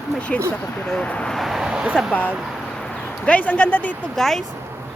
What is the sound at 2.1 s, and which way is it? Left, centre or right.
A man's voice, left.